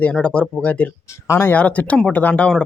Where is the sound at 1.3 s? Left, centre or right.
Left.